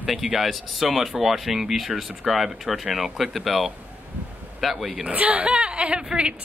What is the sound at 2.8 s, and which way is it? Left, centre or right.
Speech, centre.